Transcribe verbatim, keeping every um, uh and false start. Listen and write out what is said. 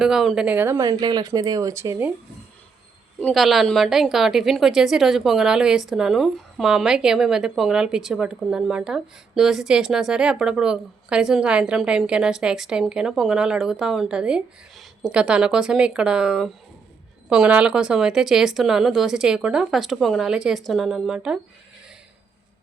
ఉంటేనే కదా మన ఇంట్లోకి లక్ష్మీదేవి వచ్చేది. ఇంకా అలా అనమాట. ఇంకా టిఫిన్కి వచ్చేసి ఈరోజు పొంగనాలు వేస్తున్నాను. మా అమ్మాయికి ఏమో ఈ మధ్య పొంగనాలు పిచ్చి పట్టుకుందనమాట. దోశ చేసినా సరే అప్పుడప్పుడు కనీసం సాయంత్రం టైంకైనా స్నాక్స్ టైంకైనా పొంగనాలు అడుగుతూ ఉంటుంది. ఇంకా తన కోసమే ఇక్కడ పొంగనాల కోసం అయితే చేస్తున్నాను. దోశ చేయకుండా ఫస్ట్ పొంగనాలే చేస్తున్నాను అనమాట.